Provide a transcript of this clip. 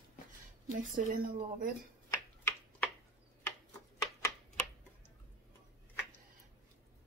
Mix it in a little bit.